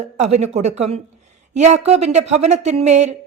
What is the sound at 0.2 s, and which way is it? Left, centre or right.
Speech, right.